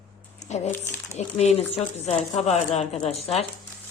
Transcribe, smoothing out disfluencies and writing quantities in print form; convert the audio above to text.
Evet, ekmeğimiz çok güzel kabardı arkadaşlar.